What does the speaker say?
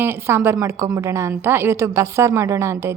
ಸಾಂಬಾರು ಮಾಡ್ಕೊಂಬಿಡೋಣ ಅಂತ. ಇವತ್ತು ಬಸ್ಸಾರು ಮಾಡೋಣ ಅಂತ.